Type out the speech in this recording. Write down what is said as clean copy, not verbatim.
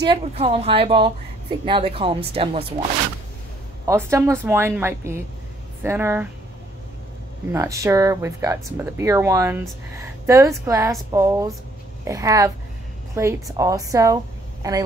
Dad would call them highball. I think now they call them stemless wine. All stemless wine might be thinner. I'm not sure. We've got some of the beer ones. Those glass bowls, they have plates also, and I